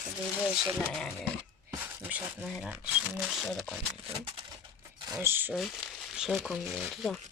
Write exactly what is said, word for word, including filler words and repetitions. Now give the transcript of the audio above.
Böyle şeyler yani. Yumuşatma herhalde. Şunları şöyle koymadım. Yani şu şöyle konuluyordu da.